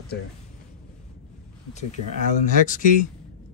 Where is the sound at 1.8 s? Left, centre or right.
Centre.